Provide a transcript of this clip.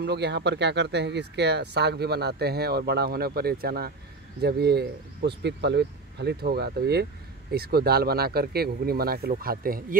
हम लोग यहाँ पर क्या करते हैं कि इसके साग भी बनाते हैं और बड़ा होने पर ये चना जब ये पुष्पित फलित होगा तो ये इसको दाल बना करके घुगनी बना के लोग खाते हैं। ये।